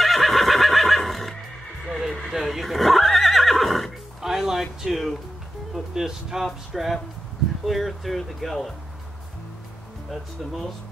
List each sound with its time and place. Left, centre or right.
0.0 s neigh: centre
4.2 s a sound: centre
5.9 s speech: centre
10.0 s speech: centre